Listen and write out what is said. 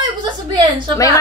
Ay, ko sasabihin. Siya May pa.